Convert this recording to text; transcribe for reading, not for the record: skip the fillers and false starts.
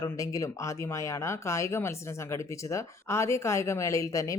ഉണ്ടെങ്കിലും ആദ്യമായാണ് കായിക മത്സരം സംഘടിപ്പിച്ചത്. ആദ്യ കായികമേളയിൽ തന്നെ.